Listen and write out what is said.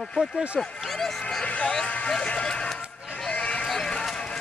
Put this. Finish me first.